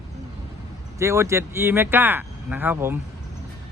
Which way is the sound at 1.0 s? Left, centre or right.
Centre.